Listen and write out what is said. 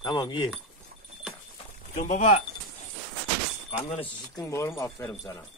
Tamam ye. Piton baba. Karnını şişirttin mi oğlum, aferin sana.